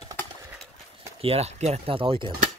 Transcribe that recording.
Kierrä, kierrä täältä oikealta.